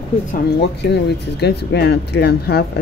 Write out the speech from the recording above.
Width I'm working with is going to be at 3.5.